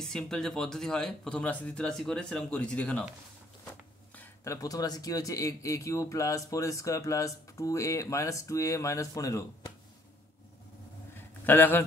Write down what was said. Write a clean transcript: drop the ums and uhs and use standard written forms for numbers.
Simple যে পদ্ধতি হয়, প্রথম রাশি দ্বিতীয় রাশি করে, সেরকম করেছি, দেখে নাও। তাহলে প্রথম রাশি কী হয়েছে? A cube plus four square plus two a minus two a minus 15। তাহলে এখন